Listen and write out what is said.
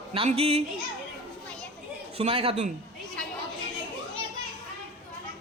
নাম কি? সুমাইয়া খাতুন।